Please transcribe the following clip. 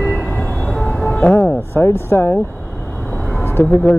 Side stand, it's difficult.